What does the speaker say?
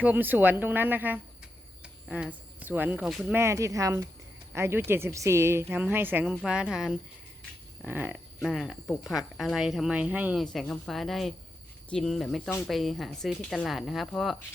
ชมสวนตรงนั้นนะคะ สวนของคุณแม่ที่ทำอายุ 74ทำให้แสงคำฟ้าทาน มาปลูกผักอะไรทำไมให้แสงคำฟ้าได้ กินแบบไม่ต้องไปหาซื้อที่ตลาดนะคะ เพราะ